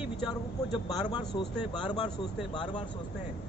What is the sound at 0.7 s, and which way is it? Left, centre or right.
A man's voice, centre.